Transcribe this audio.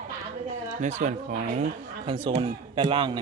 ในส่วนของคอนโซลด้านล่าง